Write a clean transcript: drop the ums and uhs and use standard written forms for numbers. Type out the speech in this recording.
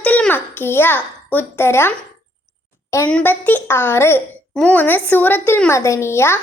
മക്കിയ. ഉത്തരം 86. 3. സൂറത്തുൽ മദനിയ.